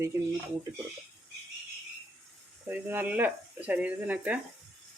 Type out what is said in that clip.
നിന്ന് കൂട്ടിക്കൊടുക്കാം. അപ്പോൾ ഇത് നല്ല ശരീരത്തിനൊക്കെ.